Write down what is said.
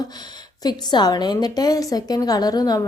Fix ആവണം. എന്നിട്ട് second colour.